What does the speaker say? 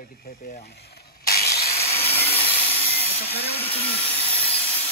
کتھے پیا۔